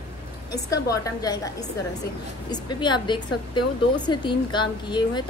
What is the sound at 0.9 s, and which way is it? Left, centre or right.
A woman's voice, centre.